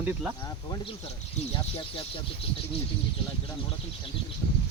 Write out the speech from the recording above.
ತೊಗೊಂಡಿದ್ಲ? ಹಾಂ, ತೊಗೊಂಡಿದ್ದಿಲ್ಲ sir. Gap gap gap gap ಇತ್ತು, ಸರಿ ಸೆಟ್ಟಿಂಗ್ ಇದ್ದಿಲ್ಲ, ಗಿಡ ನೋಡೋಕೆ ಚಂದ ಇದ್ದಿಲ್ಲ ಸರ್.